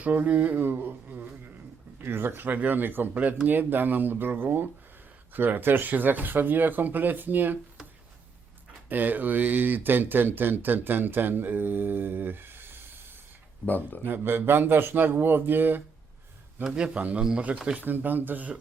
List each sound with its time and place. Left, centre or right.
0.0 s speech: right
8.9 s speech: right
13.7 s speech: left
14.0 s speech: right
16.6 s speech: centre
17.7 s speech: right